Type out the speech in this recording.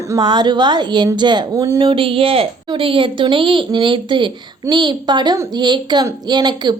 மாறுவார் என்ற உன்னுடைய துணையை நினைத்து நீ படும் ஏக்கம் எனக்கு.